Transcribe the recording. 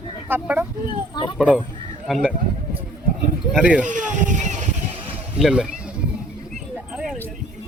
പപ്പടം. പപ്പടോ? അല്ല. അറിയോ? ഇല്ലല്ലേ?